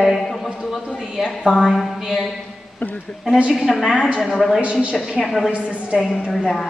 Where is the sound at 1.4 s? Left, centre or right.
Centre.